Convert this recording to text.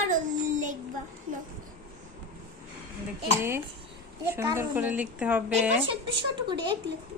লিখবা না। দেখি, সুন্দর করে লিখতে হবে। এই পাশে একটু ছোট করে এক লিখবো।